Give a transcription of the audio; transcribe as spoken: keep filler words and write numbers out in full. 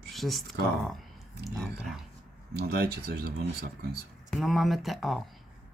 Wszystko. Dobra. No dajcie coś do bonusa w końcu. No mamy T O.